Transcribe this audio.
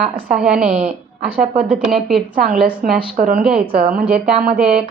साह्याने अशा पद्धतीने पीठ चांगलं स्मॅश करून घ्यायचं, म्हणजे त्यामध्ये.